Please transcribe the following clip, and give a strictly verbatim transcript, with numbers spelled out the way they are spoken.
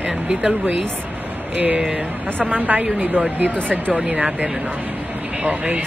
And little ways, eh, kasamahan tayo ni Lord dito sa journey natin, ano. Okay.